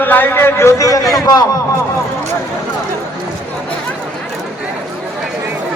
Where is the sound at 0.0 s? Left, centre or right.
Left.